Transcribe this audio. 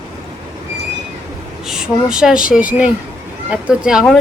সমস্যার শেষ নেই। এত এখনও।